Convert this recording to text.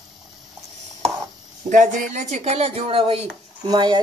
ګاجریله چې کله جوړوئ.